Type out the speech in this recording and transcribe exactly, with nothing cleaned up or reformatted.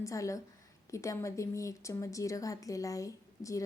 झालं की त्यामध्ये मी एक चमच जिरं घातलेलं आहे. जिरं.